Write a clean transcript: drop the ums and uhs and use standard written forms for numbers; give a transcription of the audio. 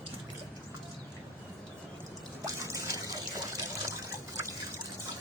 (no speech)